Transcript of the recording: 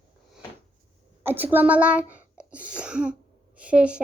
Açıklamalar.